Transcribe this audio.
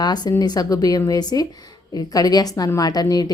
గ్లాసుని సగ్గుబియ్యం వేసి కడిగేస్తున్నాను అనమాట. నీట్గా.